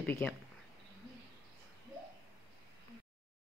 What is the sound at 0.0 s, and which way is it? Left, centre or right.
Speech, centre.